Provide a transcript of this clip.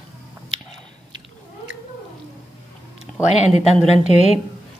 Pokoknya nek tanduran dhewe.